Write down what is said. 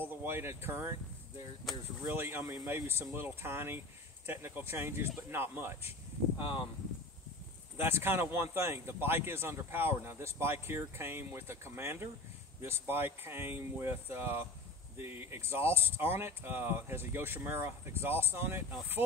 The way to current, there's really, I mean, maybe some little tiny technical changes, but not much. That's kind of one thing. The bike is underpowered. Now, this bike here came with a Commander. This bike came with the exhaust on it. Has a Yoshimura exhaust on it.